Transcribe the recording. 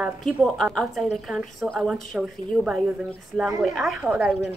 People are outside the country, so I want to share with you by using this language. I hope that you.